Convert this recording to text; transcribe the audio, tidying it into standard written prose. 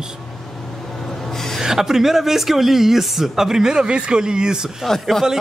A primeira vez que eu li isso, eu falei,